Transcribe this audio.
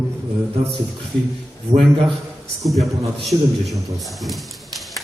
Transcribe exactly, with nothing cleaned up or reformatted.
Dawców Krwi w Łęgach skupia ponad siedemdziesiąt osób.